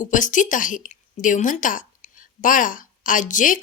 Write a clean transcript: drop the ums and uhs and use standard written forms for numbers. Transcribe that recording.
उपस्थित आहे. देव म्हणतात, बाळा, आज जे